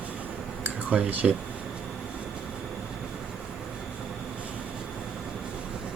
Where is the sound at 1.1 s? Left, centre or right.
Right.